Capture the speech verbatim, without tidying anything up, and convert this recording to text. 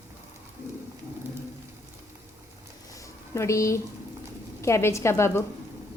ನೋಡಿ, ಕ್ಯಾಬೇಜ್ ಕಬಾಬು.